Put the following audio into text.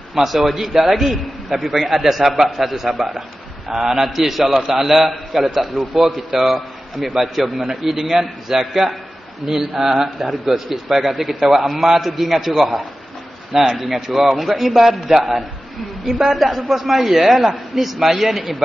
Maso wajib dak lagi. Tapi panggil ado sabab, satu sabab dah. Ha, nanti insya-Allah Taala kalu tak terlupo kito ambik baco mengenai dengan zakat ni, hargo sikit supayo kato kito wak amal tu gi ngan ceroh lah. Nah, gi ngan ceroh. Mugo ibadat ni. Ibadat supo semaye lah. Ni semaye ni ibadat.